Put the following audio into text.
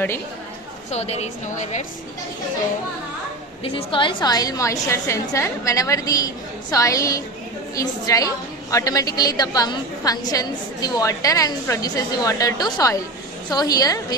Loading. So there is no errors. So this is called soil moisture sensor. Whenever the soil is dry, automatically the pump functions the water and produces the water to soil. So here we